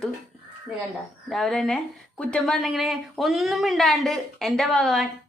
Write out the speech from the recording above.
ഇത് കണ്ട, രാവിലെ തന്നെ കുറ്റം പറഞ്ഞിങ്ങനെ ഒന്നും മിണ്ടാണ്ട് എന്റെ ഭഗവാൻ.